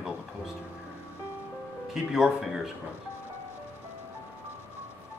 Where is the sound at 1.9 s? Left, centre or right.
Centre.